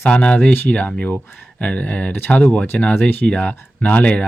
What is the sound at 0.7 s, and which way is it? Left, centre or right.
Speech, centre.